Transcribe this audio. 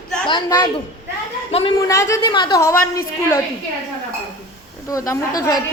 બંધ થા તું. મમ્મી, હું ના જતી, માં તો હવાની સ્કૂલ હતી. તો હું તો જતી.